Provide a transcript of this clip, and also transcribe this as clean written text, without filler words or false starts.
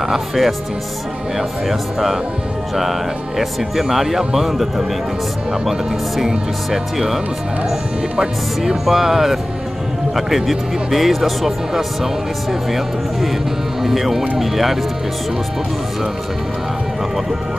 A festa em si, né? A festa já é centenária e a banda também tem 107 anos, né? E participa, acredito que desde a sua fundação, nesse evento que reúne milhares de pessoas todos os anos aqui na Rua do Boi.